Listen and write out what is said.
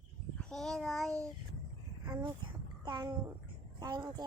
Hey guys, আমি সব।